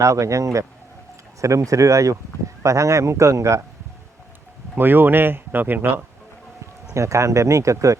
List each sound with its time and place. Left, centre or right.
0.0 s speech: right
4.8 s speech: right
6.9 s speech: right